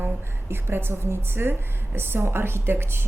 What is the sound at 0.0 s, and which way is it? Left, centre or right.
A woman's voice, right.